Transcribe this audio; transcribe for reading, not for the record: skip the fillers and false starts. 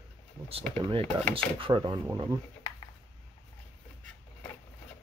Looks like I may have gotten some crud on one of them.